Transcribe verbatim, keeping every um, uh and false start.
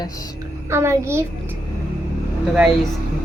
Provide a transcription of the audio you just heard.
আমার গিফট। তো গাইস।